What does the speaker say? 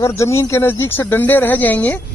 अगर जमीन के नजदीक से डंडे रह जाएंगे।